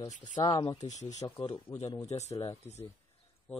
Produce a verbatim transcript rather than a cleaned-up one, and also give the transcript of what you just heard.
Azt a számot is, és akkor ugyanúgy össze lehet izé.